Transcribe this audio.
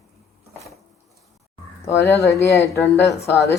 തോരൻ റെഡിയായിട്ടുണ്ട്. സ്വാദിഷ്ട.